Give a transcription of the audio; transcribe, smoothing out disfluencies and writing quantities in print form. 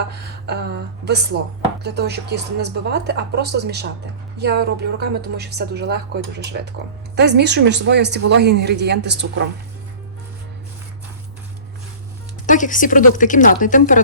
Весло для того, щоб тісто не збивати, а просто змішати. Я роблю руками, тому що все дуже легко і дуже швидко. Та змішую між собою ось ці вологі інгредієнти з цукром. Так як всі продукти кімнатної температури,